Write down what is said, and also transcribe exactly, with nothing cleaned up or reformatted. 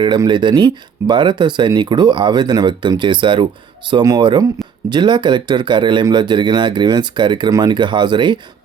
జరగడం లేదని భారత సైనికుడు ఆవేదన వ్యక్తం చేశారు. సోమవారం జిల్లా కలెక్టర్ కార్యాలయంలో జరిగిన గ్రీవెన్స్ కార్యక్రమానికి హాజరై.